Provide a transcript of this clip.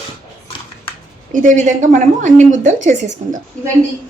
ఇదే విధంగా మనము అన్ని ముద్దలు చేసేసుకుందాం. ఇవండి.